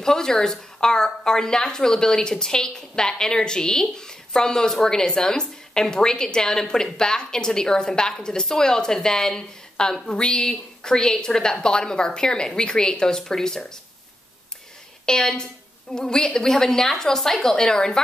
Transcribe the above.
Decomposers are our natural ability to take that energy from those organisms and break it down and put it back into the earth and back into the soil to then recreate sort of that bottom of our pyramid, recreate those producers. And we have a natural cycle in our environment.